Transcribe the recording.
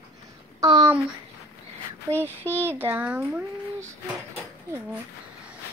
We feed them. Where is the thing?